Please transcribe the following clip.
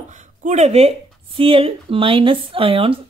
கூடவே Cl minus ions.